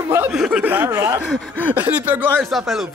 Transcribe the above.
Ele pegou a Airsoft e falou,